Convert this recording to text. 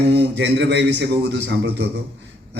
હું જયેન્દ્રભાઈ વિશે બહુ બધું સાંભળતો હતો.